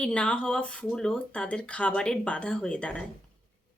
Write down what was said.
না হওয়া ফুলও তাদের খাবারের বাধা হয়ে দাঁড়ায়।